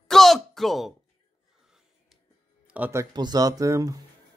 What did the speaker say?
Koko! A tak poza tym.